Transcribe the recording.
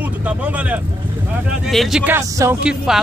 Tá bom, galera? Dedicação que fala.